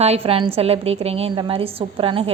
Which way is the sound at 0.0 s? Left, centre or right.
Right.